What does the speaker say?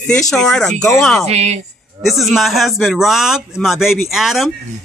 Fish hard or go home. This is my husband, Rob, and my baby, Adam.